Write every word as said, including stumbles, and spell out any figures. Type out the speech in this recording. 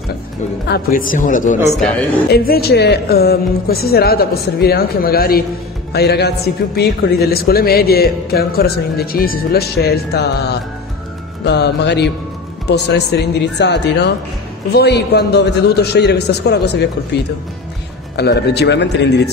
Apprezziamo la tua onestà. Ok. E invece ehm, questa serata può servire anche magari ai ragazzi più piccoli delle scuole medie che ancora sono indecisi sulla scelta, ma magari possono essere indirizzati, no? Voi quando avete dovuto scegliere questa scuola cosa vi ha colpito? Allora, principalmente l'indirizzo.